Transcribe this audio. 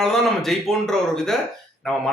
தான் நம்ம ஜெயிப்போன்ற ஒரு வித நம்ம.